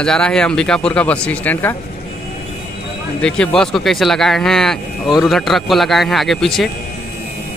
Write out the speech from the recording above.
नज़ारा है अंबिकापुर का बस स्टैंड का। देखिए बस को कैसे लगाए हैं और उधर ट्रक को लगाए हैं आगे पीछे।